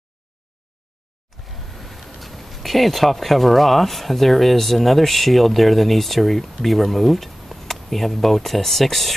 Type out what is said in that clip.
Okay, top cover off. There is another shield there that needs to be removed. We have about 6